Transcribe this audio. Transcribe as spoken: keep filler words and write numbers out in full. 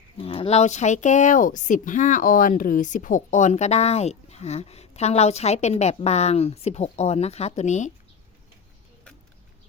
เราใช้แก้ว สิบห้า ออนซ์หรือ สิบหก ออนซ์ก็ได้นะคะทางเราใช้เป็นแบบบาง สิบหก ออนซ์นะคะตัวนี้